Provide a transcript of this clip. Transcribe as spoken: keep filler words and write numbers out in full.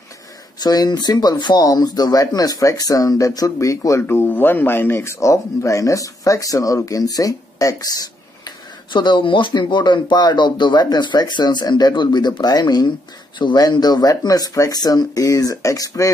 So in simple forms, the wetness fraction, that should be equal to one minus of dryness fraction, or you can say X. So the most important part of the wetness fractions, and that will be the priming. So when the wetness fraction is expressed